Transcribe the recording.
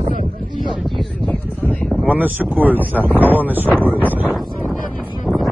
Вони шикуються, колони шикуються.